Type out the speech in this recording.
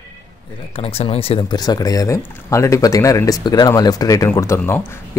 இதில் connection wise எதுவும் பெருசாக கிடையாது. ஆல்ரெடி பார்த்தீங்கன்னா ரெண்டு ஸ்பீக்கரை நம்ம லெஃப்ட் ரைட்டுன்னு கொடுத்துருந்தோம்.